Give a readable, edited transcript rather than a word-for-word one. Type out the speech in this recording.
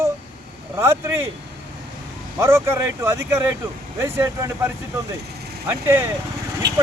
రాత్రి మరొక రేటు, అధిక రేటు వేసేటువంటి పరిస్థితి ఉంది. అంటే.